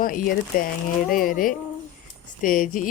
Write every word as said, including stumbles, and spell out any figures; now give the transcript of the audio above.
ഈ ഒരു തേങ്ങയുടെ ഒരു സ്റ്റേജ്.